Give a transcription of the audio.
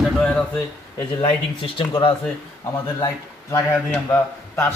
Drawer আছে, এই যে লাইটিং সিস্টেম করা আছে, আমাদের লাইট লাগাই দিই আমরা তার।